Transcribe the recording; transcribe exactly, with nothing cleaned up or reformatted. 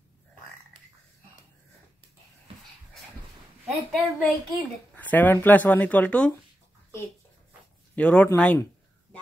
Let them make it. Seven plus one equal to? Eight. You wrote nine.